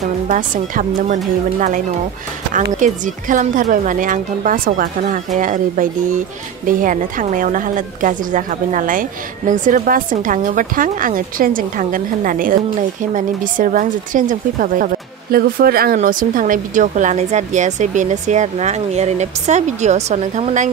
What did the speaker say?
बासजों थाबनो मोनहैयोमोन नालाय न'आव। आङो जिद खालामथारबाय, माने आंथ' बासाव गाखोनो हाखाया, ओरैबायदि देहायानो थांनायावनो हालोद गाज्रि जाखाबाय नालाय। नोंसोरो बासजों थाङोबा थां, आङो ट्रेनजों थांगोन होननानै बुंनायखाय माने बिसोरबो आंजों ट्रेनजों फैफाबाय। लोगोफोर, आङो न'सिम थांनाय भिडिअखौ लानाय जादियासै, बेनोसै आरोना आंनि ओरैनो फिसा भिडिअ। स' नोंथांमोना आंनि।